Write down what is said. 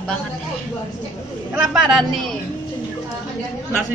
Banget. Kelaparan nih. Nasi.